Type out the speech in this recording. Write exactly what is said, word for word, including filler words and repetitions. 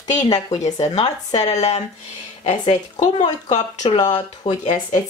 Tényleg, hogy ez egy nagy szerelem, ez egy komoly kapcsolat, hogy ez egy